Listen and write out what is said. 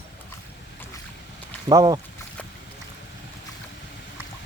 ಬಾ ಬಾ.